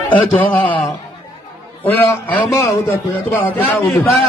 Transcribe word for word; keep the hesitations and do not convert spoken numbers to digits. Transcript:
Ẹ jọ, ó yá, àwọn márùn-ún tẹ pé ẹ tó bá wà pé márùn-ún.